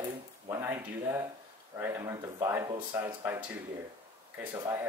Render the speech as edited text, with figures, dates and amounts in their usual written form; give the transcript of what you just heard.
When I do that, right, I'm going to divide both sides by 2 here. Okay, so if I have